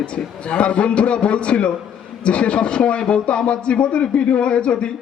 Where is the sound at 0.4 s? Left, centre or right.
Left.